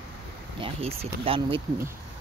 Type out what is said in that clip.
Yeah, he sit down with me.